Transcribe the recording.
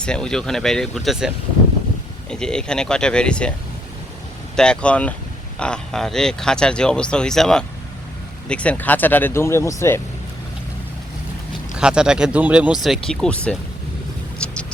ওই যে ওখানে বাইরে ঘুরতেছে। এই যে এখানে কয়টা বেরিয়েছে। তো এখন আরে খাঁচার যে অবস্থা হয়েছে আমার, দেখছেন খাঁচাটারে দুমড়ে মুচড়ে, খাঁচাটাকে দুমড়ে মুচড়ে কি করছে।